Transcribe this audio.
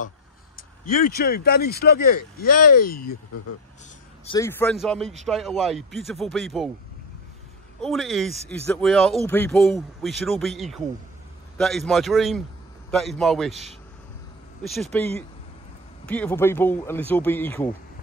YouTube, Danny Sloggett, yay! See, friends I meet straight away, beautiful people. All it is, is that we are all people, we should all be equal. That is my dream, that is my wish. Let's just be beautiful people and let's all be equal.